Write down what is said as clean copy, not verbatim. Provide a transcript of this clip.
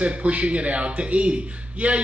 Pushing it out to 80. Yeah,